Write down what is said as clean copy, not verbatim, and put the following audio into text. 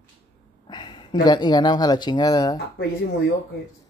Y ganamos a la chingada, ¿verdad? Ah, pero ya se murió, que.